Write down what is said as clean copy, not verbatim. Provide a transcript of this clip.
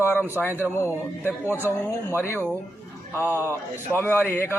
వారం సాయంత్రము తెప్పోత్సవము మరియు స్వామివారి.